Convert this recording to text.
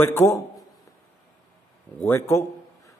Hueco, hueco.